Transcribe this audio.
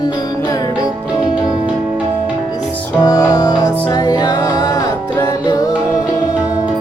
నడుపుము విశ్వాసయాత్రలో.